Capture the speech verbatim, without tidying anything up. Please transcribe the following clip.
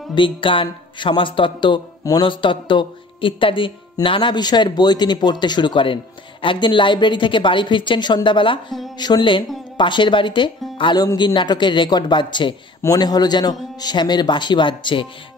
বিজ্ঞান, সমাজতত্ত্ব, মনস্তত্ত্ব ইত্যাদি নানা বিষয়ের বই তিনি পড়তে শুরু করেন। একদিন লাইব্রেরি থেকে বাড়ি ফিরছেন সন্ধ্যাবেলা, শুনলেন পাশের বাড়িতে আলমগীর নাটকের রেকর্ড বাজছে। মনে হলো যেন শ্যামের বাঁশি বাজছে।